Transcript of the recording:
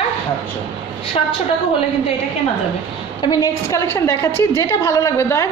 700 টাকা হলে কিন্তু এটা কেনা যাবে। আমি নেক্সট কালেকশন দেখাচ্ছি, যেটা ভালো লাগবে দয়া।